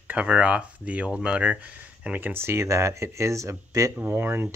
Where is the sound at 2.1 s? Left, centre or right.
Right.